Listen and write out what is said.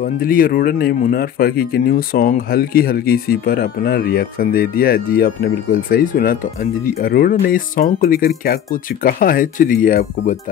तो अंजलि अरोड़ा ने मुनार फारूकी के न्यू सॉन्ग हल्की हल्की सी पर अपना रिएक्शन दे दिया है। जी आपने बिल्कुल सही सुना। तो अंजलि अरोड़ा ने इस सॉन्ग को लेकर क्या कुछ कहा है, चलिए आपको बता।